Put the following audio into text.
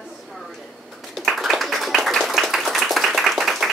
Started.